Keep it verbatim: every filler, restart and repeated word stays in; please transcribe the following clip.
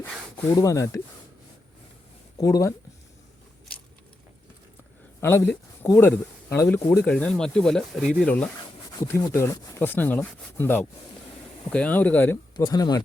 കൂടുവാനായിട്ട് കൂടുവാൻ അളവിൽ കൂടരുത്. അളവിൽ കൂടിക്കഴിഞ്ഞാൽ മറ്റു പല രീതിയിലുള്ള ബുദ്ധിമുട്ടുകളും പ്രശ്നങ്ങളും ഉണ്ടാവും. ഓക്കെ, ആ ഒരു കാര്യം പ്രധാനമായിട്ട്.